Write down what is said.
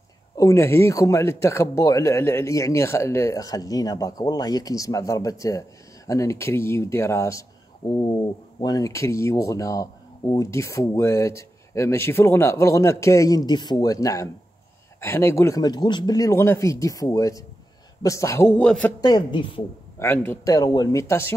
ونهيكم على التكبر على يعني خلينا باك. والله يا كي نسمع ضربة أنا نكريي وديراس وأنا نكريي وغنى وديفوات، ماشي في الغناء، في الغناء كاين ديفوات نعم. احنا يقول لك ما تقولش باللي الغناء فيه ديفوات، بصح هو في الطير défaut عنده، الطير هو ال mutation.